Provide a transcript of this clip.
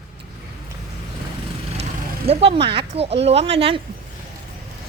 นึกว่าหมาล้วงอันนั้น